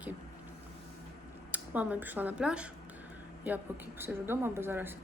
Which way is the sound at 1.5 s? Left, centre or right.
Centre.